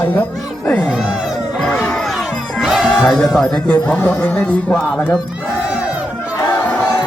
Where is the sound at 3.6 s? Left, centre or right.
Left.